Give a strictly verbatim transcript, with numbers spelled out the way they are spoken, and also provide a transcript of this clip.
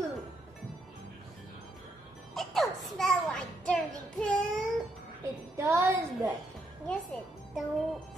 It don't smell like dirty poop. It does, Becca. Yes, it don't.